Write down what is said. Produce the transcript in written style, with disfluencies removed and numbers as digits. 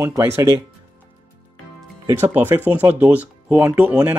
Twice a day. It's a perfect phone for those who want to own an